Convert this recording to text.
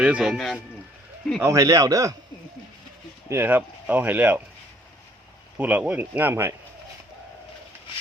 สม แม่น เอาให้แล้วเด้อ เนี่ยครับ เอาให้แล้ว พูดละโอ้ยงามให้